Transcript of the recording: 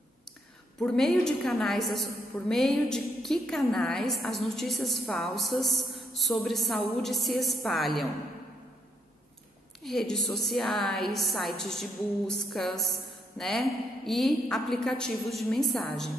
Por meio de que canais as notícias falsas sobre saúde se espalham? Redes sociais, sites de buscas, né? E aplicativos de mensagem.